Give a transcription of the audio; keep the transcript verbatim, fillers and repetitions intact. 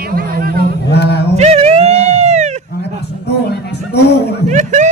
Ora umum. Lah lah. Oleh Pak Sentu, oleh Pak Sentu.